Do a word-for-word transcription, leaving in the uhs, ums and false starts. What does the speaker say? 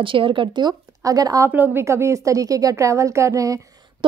Share करती हूँ। अगर आप लोग भी कभी इस तरीके का ट्रैवल कर रहे हैं। तो।